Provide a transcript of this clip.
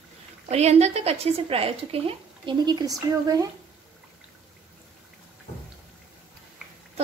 और ये अंदर तक अच्छे से फ्राई हो चुके हैं, यानी कि क्रिस्पी हो गए हैं। तो